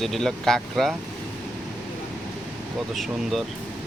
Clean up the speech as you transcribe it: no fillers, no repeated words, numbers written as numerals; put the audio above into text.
এটা হলো কাঁকড়া, কত সুন্দর।